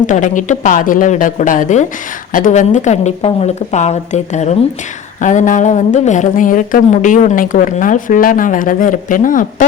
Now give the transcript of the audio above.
தொடங்கிட்டு பாதியில் விடக்கூடாது. அது வந்து கண்டிப்பாக உங்களுக்கு பாவத்தை தரும். அதனால் வந்து விரதம் இருக்க முடியும். இன்னைக்கு ஒரு நாள் ஃபுல்லாக நான் விரதம் இருப்பேன்னா அப்போ.